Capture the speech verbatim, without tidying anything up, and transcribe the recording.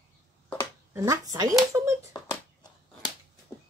And that's saying something.